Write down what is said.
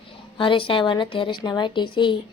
હરેશ આવ્યા નથી, હરેશના વાટી છે.